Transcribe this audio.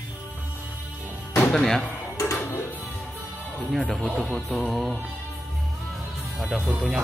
Punten ya. Ini ada foto-foto, ada fotonya.